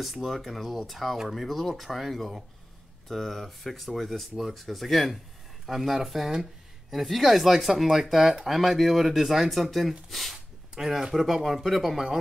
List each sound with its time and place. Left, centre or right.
0.0 s speech: centre
5.7 s speech: centre